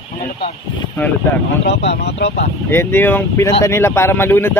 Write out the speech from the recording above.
Mga lutang. Mga lutang. Mga tropa, mga tropa. Ayan din yung pinunta nila para malunod.